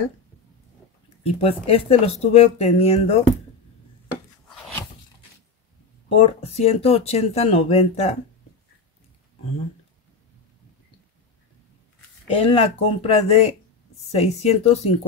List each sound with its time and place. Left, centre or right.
1.2 s speech: centre
4.1 s wood: centre
6.0 s speech: centre
12.3 s speech: centre